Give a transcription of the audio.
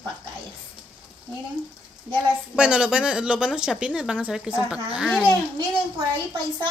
Pacayas. Miren, ya las. Bueno, los buenos chapines van a saber que son pacayas. Miren, miren por ahí, paisanos.